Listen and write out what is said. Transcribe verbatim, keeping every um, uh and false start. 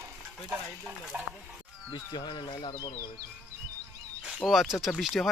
বৃষ্টি হয় না, নাহলে আরো বড় বড়। ও আচ্ছা আচ্ছা, বৃষ্টি হয়।